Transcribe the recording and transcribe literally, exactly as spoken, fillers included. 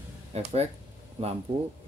Efek lampu.